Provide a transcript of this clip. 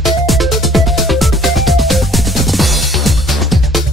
(no speech)